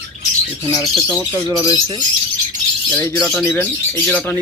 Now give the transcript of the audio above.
এখানে আরেকটা চমৎকার জোড়া রয়েছে, যারা এই জোড়াটা নেবেন, এই জোড়াটা।